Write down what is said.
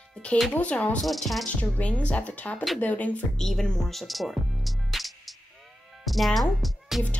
The cables are also attached to rings at the top of the building for even more support. Now, we have